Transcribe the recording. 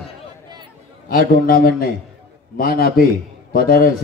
આ ટુર્નામેન્ટને માન આપી પધારેલ.